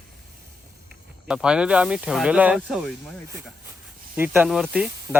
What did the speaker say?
Finally आम्ही ठेवलेलं आहे. होईल मग माहितीये का? ही टनवरती.